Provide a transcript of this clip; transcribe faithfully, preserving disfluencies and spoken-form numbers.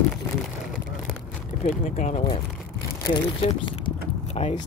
A picnic on a whim. Potato chips, ice.